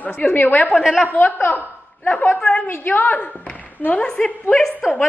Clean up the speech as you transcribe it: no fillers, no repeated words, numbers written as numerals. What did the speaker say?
Dios mío, voy a poner la foto. La foto del millón. No las he puesto.